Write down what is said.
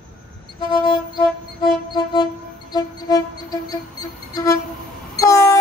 (no speech)